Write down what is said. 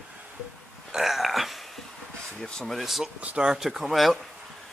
See if some of this will start to come out.